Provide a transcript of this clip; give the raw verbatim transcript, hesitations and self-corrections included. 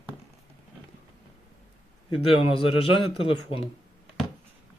Іде у нас заряджання телефону.